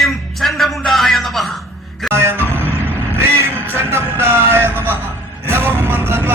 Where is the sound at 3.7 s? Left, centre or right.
Right.